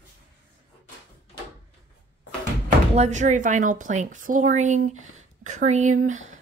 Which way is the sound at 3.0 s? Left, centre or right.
Right.